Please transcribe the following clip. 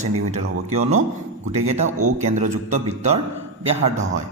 Centimetre হ'ব, কিয়নো গোটেইকেইটা অ' কেন্দ্ৰযুক্ত বৃত্তৰ ব্যাসাৰ্ধ হয়।